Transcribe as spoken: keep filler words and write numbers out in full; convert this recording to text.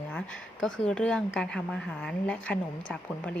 อ ก็คือเรื่องการทำอาหารและขนมจากผลผลิต